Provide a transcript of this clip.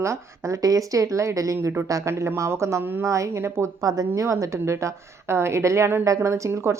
നല്ല ടേസ്റ്റി ആയിട്ടുള്ള ഇഡലിയും കിട്ടും കേട്ടോ. കണ്ടില്ലേ, മാവൊക്കെ നന്നായി ഇങ്ങനെ പതഞ്ഞ് വന്നിട്ടുണ്ട് കേട്ടോ. ഇഡലിയാണ് ഉണ്ടാക്കണമെന്ന് വെച്ചെങ്കിൽ കുറച്ച്.